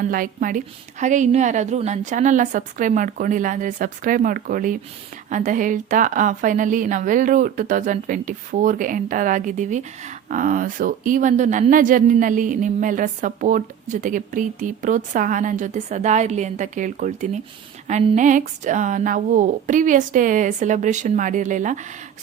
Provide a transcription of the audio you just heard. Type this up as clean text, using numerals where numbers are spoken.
Like ಮಾಡಿ. ಹಾಗೆ ಇನ್ನೂ ಯಾರಾದರೂ ನನ್ನ ಚಾನಲ್ನ ಸಬ್ಸ್ಕ್ರೈಬ್ ಮಾಡ್ಕೊಂಡಿಲ್ಲ ಅಂದರೆ ಸಬ್ಸ್ಕ್ರೈಬ್ ಮಾಡ್ಕೊಳ್ಳಿ ಅಂತ ಹೇಳ್ತಾ, ಫೈನಲಿ ನಾವೆಲ್ಲರೂ 2024ಗೆ ಎಂಟರ್ ಆಗಿದ್ದೀವಿ. ಸೊ ಈ ಒಂದು ನನ್ನ ಜರ್ನಿನಲ್ಲಿ ನಿಮ್ಮೆಲ್ಲರ ಸಪೋರ್ಟ್ ಜೊತೆಗೆ ಪ್ರೀತಿ, ಪ್ರೋತ್ಸಾಹ ನನ್ನ ಜೊತೆ ಸದಾ ಇರಲಿ ಅಂತ ಕೇಳ್ಕೊಳ್ತೀನಿ. ಆ್ಯಂಡ್ ನೆಕ್ಸ್ಟ್, ನಾವು previous day celebration ಮಾಡಿರಲಿಲ್ಲ.